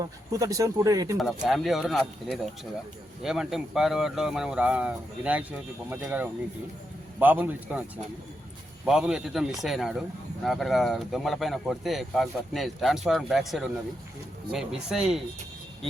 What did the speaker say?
237, 218. వాళ్ళ ఫ్యామిలీ ఎవరో నాకు తెలియదు యాక్చువల్గా. ఏమంటే 36 వార్డులో మనం వినాయక చవితి బొమ్మ దగ్గర ఉండింటి బాబుని పిలుచుకొని వచ్చినాను. బాబును ఎత్తడం మిస్ అయినాడు. నా అక్కడ దొమ్మల పైన కొడితే కాలు అట్నే transformer back side ఉన్నది. మేము మిస్ అయ్యి.